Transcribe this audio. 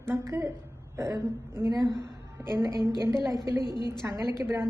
നമുക്ക് ഇങ്ങനെ എന്റെ ലൈഫിൽ ഈ ചങ്ങലയ്ക്ക് ഭ്രാന്ത്.